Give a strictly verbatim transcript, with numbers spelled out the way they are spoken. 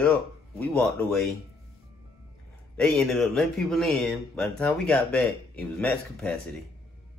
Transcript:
Up, we walked away. They ended up letting people in. By the time we got back, it was max capacity.